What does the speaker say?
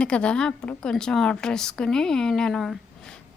కదా, అప్పుడు కొంచెం వాటర్ వేసుకుని నేను.